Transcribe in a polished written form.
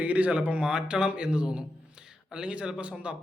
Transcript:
പേര് ചിലപ്പോൾ മാറ്റണം എന്ന് തോന്നും. അല്ലെങ്കിൽ ചിലപ്പോൾ സ്വന്തം.